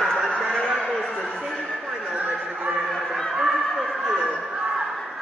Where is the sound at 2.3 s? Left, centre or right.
Right.